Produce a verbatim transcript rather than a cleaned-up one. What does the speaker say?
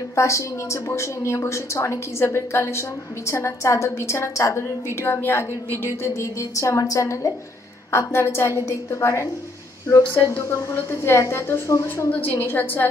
পাশেই নিচে বসে নিয়ে বসেছে অনেক হিজাবের কালেকশন, বিছানার চাদর। বিছানার চাদরের ভিডিও আমি আগের ভিডিওতে দিয়ে দিয়েছি আমার চ্যানেলে, আপনারা চাইলে দেখতে পারেন। রোড সাইড দোকানগুলোতে যে এত এত সুন্দর সুন্দর জিনিস আছে।